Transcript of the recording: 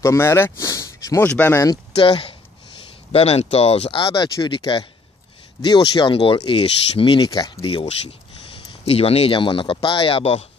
Merre. És most bement az Ábel Csődike, Diósi Angol és Minike Diósi. Így van, négyen vannak a pályába.